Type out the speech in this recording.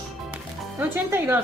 82.